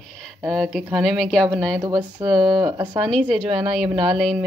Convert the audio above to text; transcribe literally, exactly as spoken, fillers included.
कि खाने में क्या बनाएं, तो बस आसानी से जो है ना ये बना लें। इनमें।